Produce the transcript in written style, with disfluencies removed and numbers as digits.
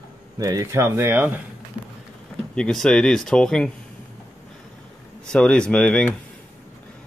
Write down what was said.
Now you come down, you can see it is talking, so it is moving.